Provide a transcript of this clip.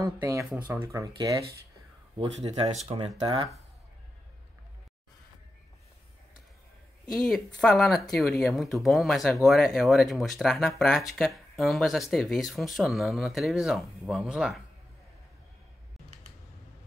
Não tem a função de Chromecast. Outro detalhe a se comentar. E falar na teoria é muito bom, mas agora é hora de mostrar na prática ambas as TVs funcionando na televisão. Vamos lá!